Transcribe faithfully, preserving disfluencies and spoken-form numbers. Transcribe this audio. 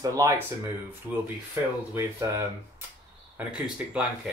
The lights are moved, will be filled with um, an acoustic blanket.